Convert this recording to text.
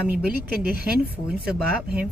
Mami belikan dia handphone sebab